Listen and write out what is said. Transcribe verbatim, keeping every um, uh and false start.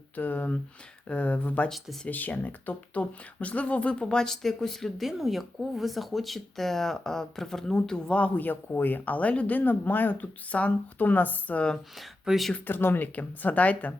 Е, е, ви бачите священник. Тобто, можливо, ви побачите якусь людину, яку ви захочете е, привернути увагу якої, але людина має тут сан, хто в нас е, поющих в терновнике, згадайте?